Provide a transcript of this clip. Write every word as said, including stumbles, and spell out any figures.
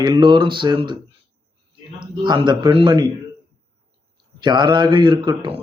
எல்லோரும் சேர்ந்து அந்த பெண்மணி யாராக இருக்கட்டும்.